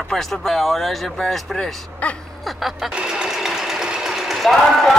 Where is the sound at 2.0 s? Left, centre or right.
Left.